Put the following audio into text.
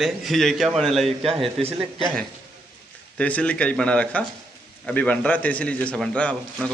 ये क्या बनेला, ये क्या है, तेसली क्या है, तेसली का ही बना रखा, अभी बन रहा तेसली जैसा बन रहा। अब अपने को।